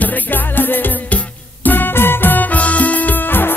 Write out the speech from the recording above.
Te regalaré.